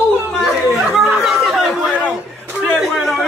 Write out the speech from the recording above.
Yeah.